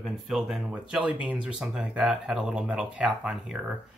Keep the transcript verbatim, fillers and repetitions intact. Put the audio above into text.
Been filled in with jelly beans or something like that, had a little metal cap on here.